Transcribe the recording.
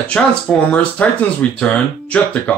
Transformers Titans Return Trypticon.